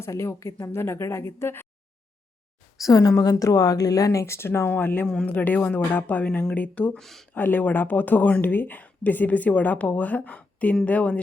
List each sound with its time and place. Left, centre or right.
0.0 s a woman's voice: left
2.8 s a woman's voice: left
4.4 s a woman's voice: left
4.7 s speech: left
7.0 s speech: centre
7.3 s speech: left